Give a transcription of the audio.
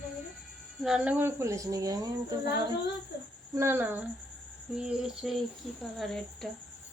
রান্নাঘরে খুলেছি নাকি? আমি তো না না, সেই কি কালারেরটা।